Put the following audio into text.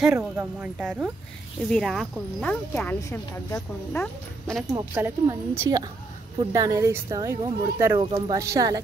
రోగం అంటారు. ఇవి రాకుండా కాల్షియం తగ్గకుండా మనకు మొక్కలకి మంచిగా ఫుడ్ అనేది ఇస్తాం. ఇగో ముడత రోగం వర్షాల.